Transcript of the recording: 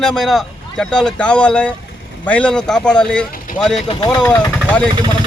కఠినమైన చట్టాలు తేవాలి, మహిళలను కాపాడాలి, వారి యొక్క గౌరవ వారి యొక్క మనము.